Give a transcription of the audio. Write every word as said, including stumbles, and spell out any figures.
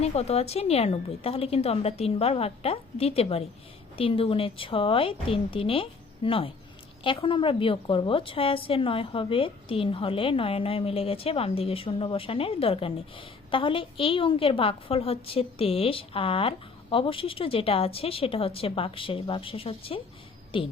কত আছে? নিরানব্বই। তাহলে কিন্তু আমরা তিনবার ভাগটা দিতে পারি। তিন দুগুণে ছয়, তিন তিনে নয়। এখন আমরা বিয়োগ করব। ছয় আছে নয় হবে তিন হলে নয় নয় মিলে গেছে, বাম দিকে শূন্য বসানোর দরকার নেই। তাহলে এই অঙ্কের ভাগফল হচ্ছে তেইশ, আর অবশিষ্ট যেটা আছে সেটা হচ্ছে বাকশেষ, বাকশেষ হচ্ছে তিন।